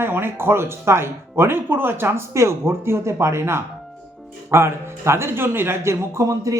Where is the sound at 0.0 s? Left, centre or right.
Right.